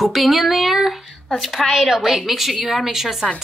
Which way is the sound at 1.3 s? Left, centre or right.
Centre.